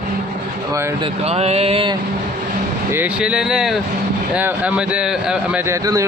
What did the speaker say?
ഏഷ്യയിലെ തന്നെ മറ്റേ ഏറ്റവും.